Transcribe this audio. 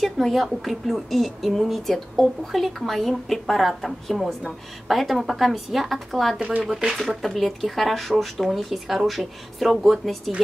Но я укреплю и иммунитет опухоли к моим препаратам химозным. Поэтому пока я откладываю вот эти вот таблетки. Хорошо, что у них есть хороший срок годности.